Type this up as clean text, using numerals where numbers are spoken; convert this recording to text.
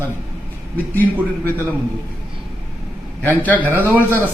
नाही. मी 3 कोटी रुपये त्याला मंजूर केले. यांच्या घराजवळचा रस्ता.